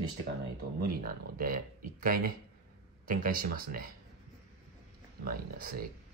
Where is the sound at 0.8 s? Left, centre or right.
Right.